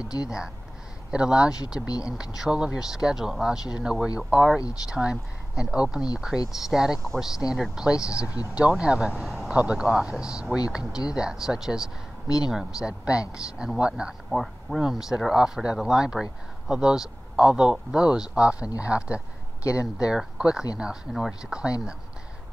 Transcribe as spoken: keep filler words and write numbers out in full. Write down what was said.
Do that. It allows you to be in control of your schedule. It allows you to know where you are each time, and openly you create static or standard places if you don't have a public office where you can do that, such as meeting rooms at banks and whatnot, or rooms that are offered at a library, although those, although those often you have to get in there quickly enough in order to claim them.